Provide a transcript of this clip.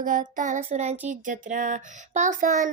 बघा तानासुरांची जत्रा. पावसान.